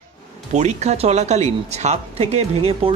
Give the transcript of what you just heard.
পরীক্ষা চলাকালীন ছাদ থেকে ভেঙে পড়ল।